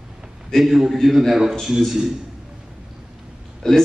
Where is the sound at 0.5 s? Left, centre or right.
Centre.